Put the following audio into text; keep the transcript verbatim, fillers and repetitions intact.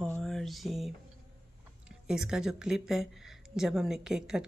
और जी इसका जो क्लिप है, जब हमने केक कट।